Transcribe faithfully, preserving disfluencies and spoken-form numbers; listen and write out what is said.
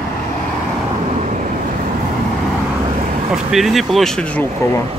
А впереди площадь Жукова.